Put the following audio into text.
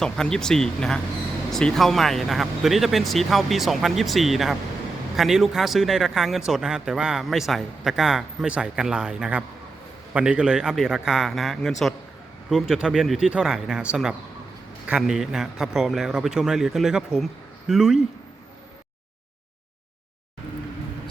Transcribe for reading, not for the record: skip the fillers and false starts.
2024 นะฮะ สีเทาใหม่นะครับ ตัวนี้จะเป็นสีเทาปี 2024 นะครับ คันนี้ลูกค้าซื้อในราคาเงินสดนะฮะแต่ว่าไม่ใส่ตะกร้าไม่ใส่กันลายนะครับ วันนี้ก็เลยอัปเดตราคานะฮะเงินสด รวมจดทะเบียนอยู่ที่เท่าไหร่นะฮะสำหรับ คันนี้นะฮะถ้าพร้อมแล้วเราไปชมรายละเอียดกันเลยครับผม ลุย